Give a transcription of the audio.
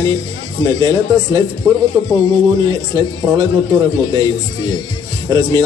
В неделята след първото пълнолуние, след пролетното равноденствие.